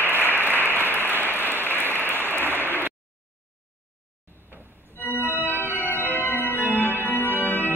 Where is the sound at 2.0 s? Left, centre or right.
Left.